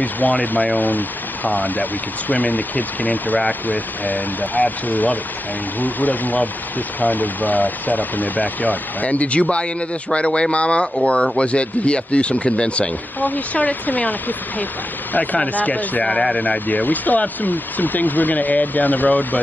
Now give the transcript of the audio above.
Wanted my own pond that we could swim in, the kids can interact with, and I absolutely love it. I mean, who doesn't love this kind of setup in their backyard? Right? And did you buy into this right away, Mama, or did he have to do some convincing? Well, he showed it to me on a piece of paper. I kind of sketched out, I had an idea. We still have some things we're going to add down the road, but